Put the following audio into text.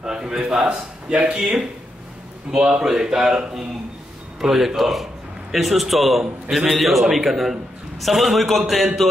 Para que me dé paz. Y aquí voy a proyectar un proyector. Eso es todo. Bienvenidos a mi canal. Estamos muy contentos.